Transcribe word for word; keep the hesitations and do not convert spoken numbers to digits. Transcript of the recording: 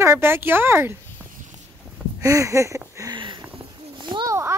Our backyard. Whoa.